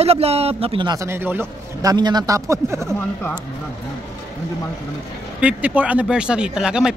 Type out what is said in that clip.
Love, love. Na pinunasan na ni Lolo. Dami niya ng tapon. Ano to ah? Hindi man sa 54 anniversary. Talaga may